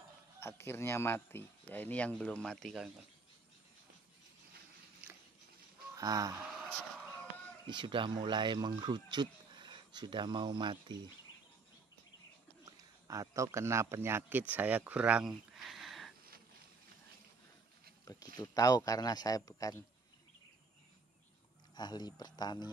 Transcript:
Akhirnya mati. Ya, ini yang belum mati kawan-kawan. Ah, ini sudah mulai mengerucut, sudah mau mati atau kena penyakit, saya kurang begitu tahu karena saya bukan ahli pertanian.